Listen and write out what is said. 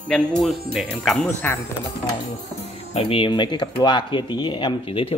Denvu để em cắm luôn sang cho các bác coi luôn. Bởi vì mấy cái cặp loa kia tí em chỉ giới thiệu.